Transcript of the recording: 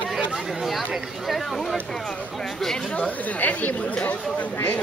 Ja, maar het is moeilijker ook. En je moet over.